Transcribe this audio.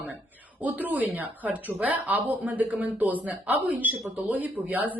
Отруєння харчове або медикаментозне, або інші патології, пов'язані.